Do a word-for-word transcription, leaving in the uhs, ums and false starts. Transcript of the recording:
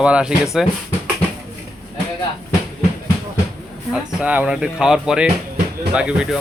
আবার আসি গেছে। আচ্ছা, আমরা একটু খাওয়ার পরে বাকি ভিডিও।